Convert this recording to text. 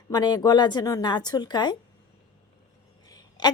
মানে গলা যেন না চুলকায়।